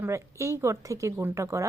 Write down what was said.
আমরা এই ঘর থেকে গুণটা করা।